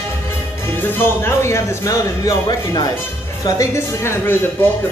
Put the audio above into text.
Which is this whole, now we have this melody that we all recognize. So I think this is kind of really the bulk of